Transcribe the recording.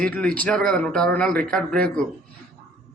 సీట్లు ఇచ్చినారు కదా, 164 రికార్డ్ బ్రేక్.